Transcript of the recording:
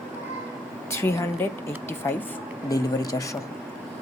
385 delivery charge সহ।